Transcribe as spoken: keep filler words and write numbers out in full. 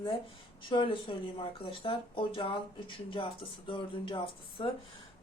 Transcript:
Şöyle söyleyeyim arkadaşlar. Ocağın üçüncü haftası, dördüncü haftası.